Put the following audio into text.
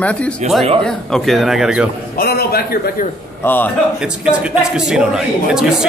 Matthews? Yes, we are. Yeah. Okay, then I got to go. Oh, no, back here, back here. It's casino night. It's casino.